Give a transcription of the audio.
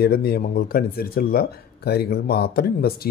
നിയമങ്ങൾക്കനുസരിച്ചുള്ള കാര്യങ്ങൾ മാത്രം ഇൻവെസ്റ്റ്.